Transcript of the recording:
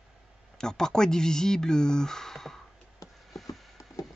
Alors par quoi est divisible?